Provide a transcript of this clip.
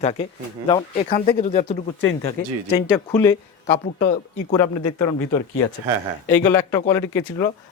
থাকে, যেমন এখান থেকে যদি এতটুকু চেইন থাকে, চেইনটা খুলে কাপড়টা ই করে আপনি দেখতে পারেন ভিতর কি আছে। হ্যাঁ। এইগুলো একটা কোয়ালিটি কেচি।